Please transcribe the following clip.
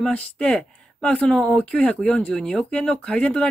まして、その942億円の改善とな